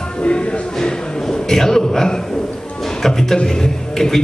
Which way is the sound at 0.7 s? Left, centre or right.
Centre.